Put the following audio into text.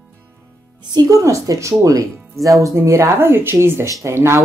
Sigurno ste čuli za uznemiravajuće izveštaje.